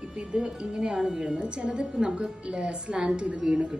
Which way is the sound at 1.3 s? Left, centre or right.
Right.